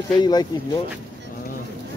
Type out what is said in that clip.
Say you like it, no?